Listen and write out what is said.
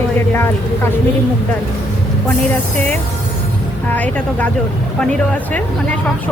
এই যে ডাল, কাশ্মীরি মুগ ডাল, পনির আছে, এটা তো গাজর, পনিরও আছে, মানে সব।